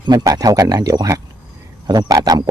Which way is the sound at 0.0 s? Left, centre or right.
Right.